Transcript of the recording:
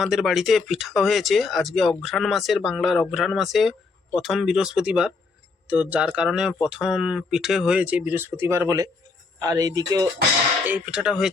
আমাদের বাড়িতে পিঠা হয়েছে আজকে অঘ্রাণ মাসের, বাংলার অঘ্রাণ মাসে প্রথম বৃহস্পতিবার, তো যার কারণে প্রথম পিঠে হয়েছে বৃহস্পতিবার বলে। আর এইদিকেও এই পিঠাটা হয়েছে।